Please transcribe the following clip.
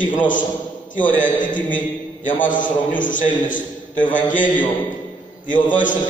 Γλώσσα. Τι ωραία, τι τιμή για μας τους Ρωμιούς, τους Έλληνες, το Ευαγγέλιο, η οδός.